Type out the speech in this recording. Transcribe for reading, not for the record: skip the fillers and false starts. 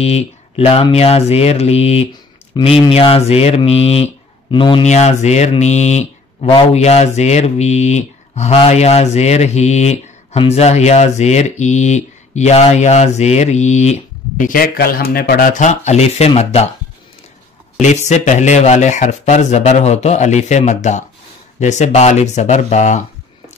लाम या ज़ेर ली, मीम या ज़ेर मी, नून या ज़ेर नी, वाव या ज़ेर वी, हा या ज़ेर ही, हमज़ा या ज़ेर ई, या या ज़ेर ई। ठीक है, कल हमने पढ़ा था अलिफ मद्दा। अलिफ से पहले वाले हर्फ पर ज़बर हो तो अलिफ मद्दा, जैसे बा अलिफ ज़बर बा।